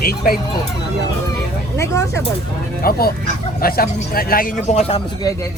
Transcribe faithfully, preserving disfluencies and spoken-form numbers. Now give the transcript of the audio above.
eight five po. Negotiable pa. Opo. Basta lagi niyo po kasama si Kuya Dennis.